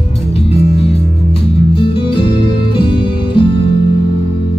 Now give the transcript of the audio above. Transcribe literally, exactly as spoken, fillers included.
(no speech)